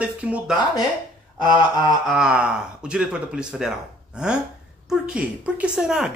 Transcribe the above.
Teve que mudar, né, o diretor da Polícia Federal. Hã? Por quê? Por que será?